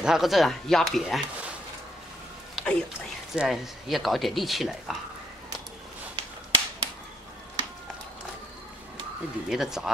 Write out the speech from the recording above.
它个这样压扁。哎呀哎呀，这样也搞点力气来啊！那里面的杂。